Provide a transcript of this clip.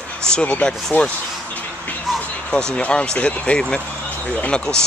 Swivel back and forth, causing your arms to hit the pavement or your knuckles.